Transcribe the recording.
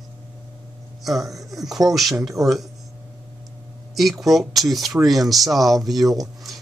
quotient or equal to 3 and solve, you'll